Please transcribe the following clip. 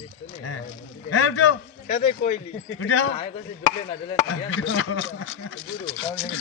হ্যাঁ, হ্যাঁ, উঠো। সাথে কইলি। উঠো। আমি কইছি ডলে না, ডলে না। গুরু।